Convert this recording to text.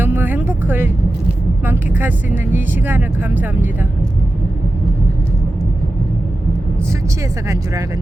너무 행복을 만끽할 수 있는 이 시간을 감사합니다. 술 취해서 간 줄 알겠네.